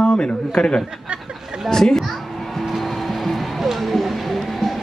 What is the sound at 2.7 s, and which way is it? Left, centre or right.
Music, centre.